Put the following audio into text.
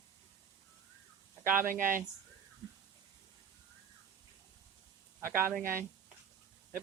อาการเป็นไง อาการเป็นไง